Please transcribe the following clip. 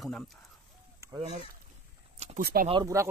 শুনাম। আৰু আমাৰ পুষ্পা ভাওৰ পুৰা।